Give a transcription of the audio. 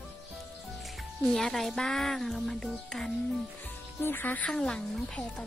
มีอะไรบ้างเรามาดูกัน นี่นะคะข้างหลังน้องแพรตอน